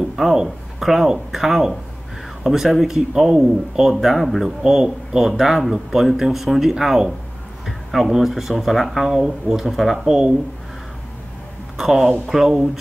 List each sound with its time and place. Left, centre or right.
0.1 s speech: centre
11.8 s speech: centre